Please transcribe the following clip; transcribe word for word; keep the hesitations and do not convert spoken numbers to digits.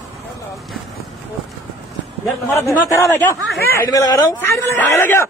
यार तुम्हारा दिमाग खराब है क्या? साइड में लगा रहा हूँ। साइड में लगा क्या?